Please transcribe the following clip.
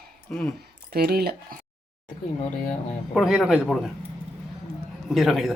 ம். தெரியல. இதுக்கு இன்னொரு வெங்காயம். போடுங்க, ஹீரோ வெங்காயத்தை போடுங்க. ஹீரோ வெங்காயத்தை.